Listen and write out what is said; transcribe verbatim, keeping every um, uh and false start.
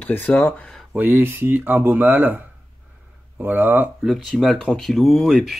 Ça. Vous voyez ici un beau mâle. Voilà, le petit mâle tranquillou. Et puis